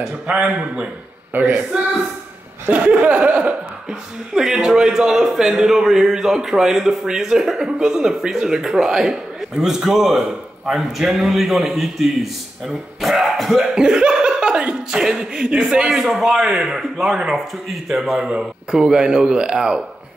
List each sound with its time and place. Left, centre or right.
0.0 s a man's voice: centre
1.3 s speech: right
2.7 s a sound: right
4.3 s a man's voice: centre
13.7 s speech: centre
16.0 s a man's voice: centre